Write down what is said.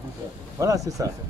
Voilà, c'est ça.